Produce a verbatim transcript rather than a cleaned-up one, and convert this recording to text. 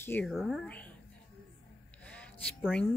Here, spring.